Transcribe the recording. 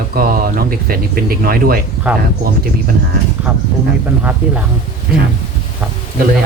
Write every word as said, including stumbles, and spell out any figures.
แล้วก็น้องเด็กแฝดนี่เป็นเด็กน้อยด้วย ครับ นะกลัวมันจะมีปัญหา ครับผมมีปัญหาที่หลัง ครับ ครับ ก็เลย